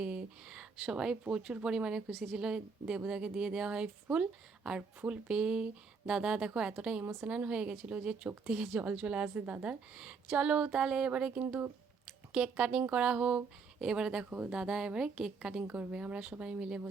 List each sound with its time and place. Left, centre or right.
0.0 s a sound: right
0.8 s a woman's voice: centre
7.0 s a woman's voice: right
7.3 s speech: right
8.4 s a woman's voice: centre
8.8 s a woman's voice: right
14.3 s speech: right
14.5 s a woman's voice: centre
15.6 s speech: right